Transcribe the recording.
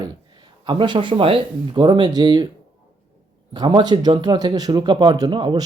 আমরা সবসময় গরমে যেই ঘামাচির যন্ত্রণা থেকে সুরক্ষা পাওয়ার জন্য অবশ্যই।